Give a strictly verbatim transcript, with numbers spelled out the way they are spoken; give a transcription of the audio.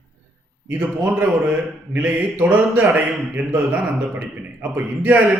இது போன்ற ஒரு நிலையை தொடர்ந்து அடையும் என்பதுதான் அந்த படிப்பினை. அப்போ இந்தியாவில்.